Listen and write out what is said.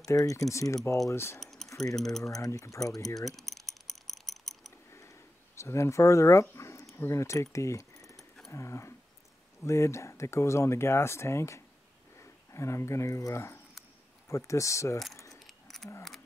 There you can see the ball is free to move around. You can probably hear it. So then farther up, we're going to take the lid that goes on the gas tank, and I'm going to put this